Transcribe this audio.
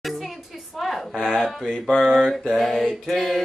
Singing too slow. Happy birthday to